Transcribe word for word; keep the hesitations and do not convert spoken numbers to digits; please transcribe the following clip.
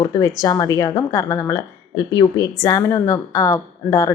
ഓർത്ത് വെച്ചാൽ മതിയാകും. കാരണം നമ്മൾ L P U P എക്സാമിനൊന്നും എന്താ.